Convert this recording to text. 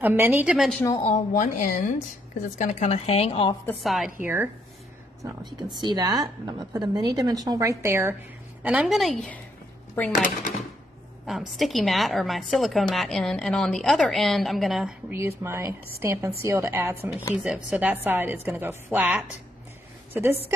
A mini dimensional on one end, because it's going to kind of hang off the side here. So I don't know if you can see that, but I'm going to put a mini dimensional right there. And I'm going to bring my sticky mat or my silicone mat in, and on the other end, I'm going to use my Stampin' Seal to add some adhesive. So that side is going to go flat. So this is